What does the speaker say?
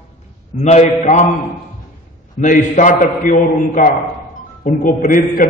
नए काम, नए स्टार्टअप की ओर उनको प्रेरित कर।